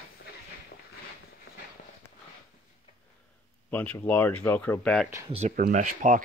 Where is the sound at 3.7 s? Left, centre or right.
Centre.